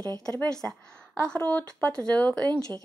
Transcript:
Direktor bo'lsa. Axir u tuppa-tuzuk o'yinchi.